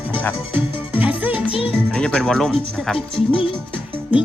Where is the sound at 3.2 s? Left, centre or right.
Centre.